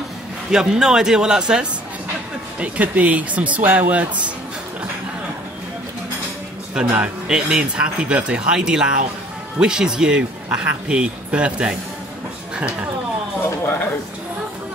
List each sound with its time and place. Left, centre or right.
0.5 s speech: centre
2.6 s speech: right
6.8 s speech: centre
13.4 s a sound: left